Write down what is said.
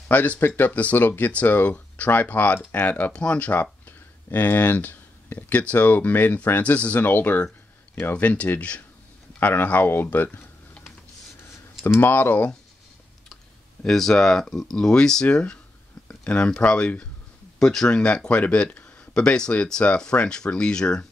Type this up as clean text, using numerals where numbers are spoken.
I just picked up this little Gitzo tripod at a pawn shop, and Gitzo made in France. This is an older, you know, vintage. I don't know how old, but the model is Loisir, and I'm probably butchering that quite a bit, but basically it's French for leisure.